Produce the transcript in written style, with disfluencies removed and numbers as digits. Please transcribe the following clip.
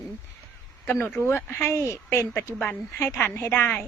กำหนดรู้ให้เป็นปัจจุบันให้ทันให้ได้